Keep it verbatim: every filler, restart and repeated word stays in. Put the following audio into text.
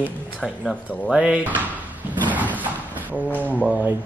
Tighten up the leg. Oh my.